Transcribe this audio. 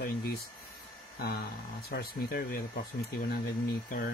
In this source meter, we have approximately 100 meter.